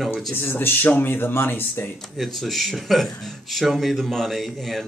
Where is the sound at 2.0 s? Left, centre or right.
Centre.